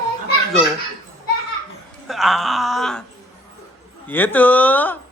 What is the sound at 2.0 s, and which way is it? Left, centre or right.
Groan, centre.